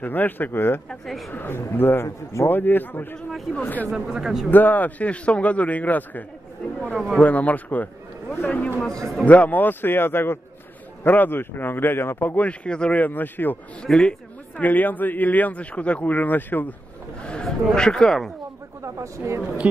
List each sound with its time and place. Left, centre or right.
0.0 s speech: left
0.8 s speech: centre
1.3 s speech: left
3.2 s speech: centre
3.5 s speech: left
3.9 s a man's voice: centre
4.5 s speech: left
7.2 s speech: left
13.0 s speech: left
13.8 s speech: centre
14.6 s speech: left
17.2 s speech: centre
18.8 s speech: right
19.6 s speech: centre